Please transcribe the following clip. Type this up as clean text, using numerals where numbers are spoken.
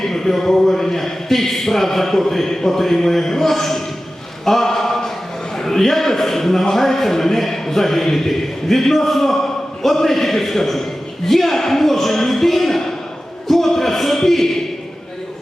Уникнути обговорення тих справ, за котрі отримує гроші, а якось намагається мене загинути. Відносно одне тільки скажу, як може людина, котра собі